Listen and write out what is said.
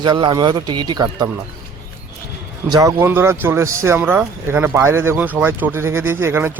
জানলে আমি হয়তো টিকিটই কাটতাম না। যা হোক বন্ধুরা, চলে এসেছি আমরা। এখানে বাইরে দেখুন সবাই চটি রেখে দিয়েছে, এখানে।